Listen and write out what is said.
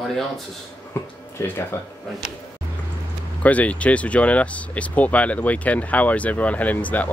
Any answers? Cheers, Gaffer. Thank you. Quizzy, cheers for joining us. It's Port Vale at the weekend. How is everyone heading into that one?